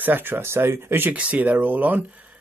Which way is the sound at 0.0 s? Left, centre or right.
Right.